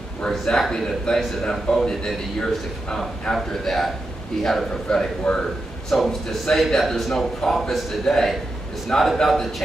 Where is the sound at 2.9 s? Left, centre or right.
Centre.